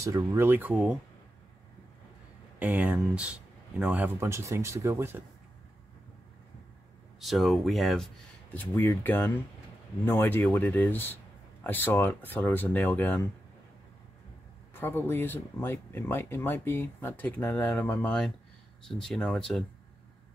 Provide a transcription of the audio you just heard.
That are really cool, and I have a bunch of things to go with it. So we have this weird gun, no idea what it is. I saw it, I thought it was a nail gun. Probably isn't, it might be, not taking that out of my mind, since it's a